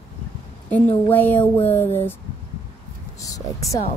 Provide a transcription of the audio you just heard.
In the way of waters. Like so.